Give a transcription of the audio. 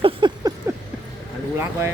อนุรักษ์ไว้